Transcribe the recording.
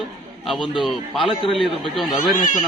ಆ ಒಂದು ಪಾಲಕರಲ್ಲಿ ಇದ್ರ ಬಗ್ಗೆ ಒಂದು ಅವೇರ್ನೆಸ್.